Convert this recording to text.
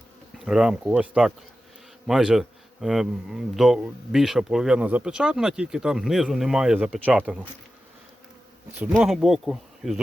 Рамку ось так. Майже до більша половина запечатана, тільки там знизу немає запечатано. З одного боку і з